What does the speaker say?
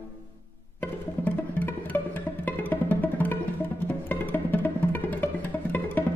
(no speech)